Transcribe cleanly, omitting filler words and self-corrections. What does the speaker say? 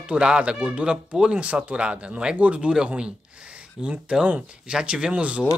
Saturada, gordura poliinsaturada, não é gordura ruim. Então, já tivemos